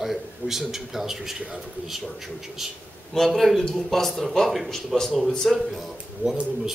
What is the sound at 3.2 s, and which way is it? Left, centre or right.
A man's voice, centre.